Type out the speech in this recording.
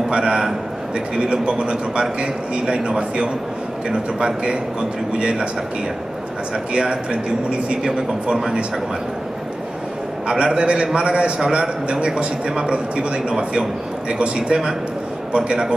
Para describirle un poco nuestro parque y la innovación que nuestro parque contribuye en la Axarquía. La Axarquía, 31 municipios que conforman esa comarca. Hablar de Vélez Málaga es hablar de un ecosistema productivo de innovación. Ecosistema porque la